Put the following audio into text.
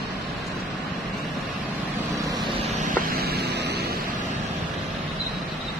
(no speech)